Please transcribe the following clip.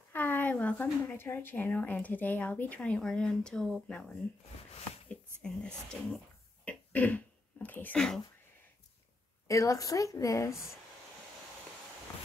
Hi, welcome back to our channel, and today I'll be trying Oriental melon. It's in this thing. Okay, so it looks like this.